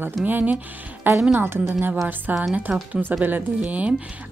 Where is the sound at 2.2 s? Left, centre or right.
Right.